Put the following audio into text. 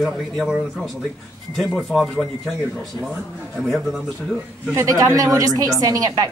We're not going to get the other one across. I think 10.5 is one you can get across the line, and we have the numbers to do it. But the government will just keep sending it back.